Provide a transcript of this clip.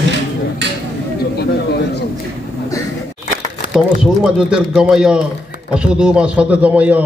ତମସୋ ମା ଜ୍ୟୋତିର୍ଗମୟ, ଅସତୋ ମା ସଦ୍ଗମୟ।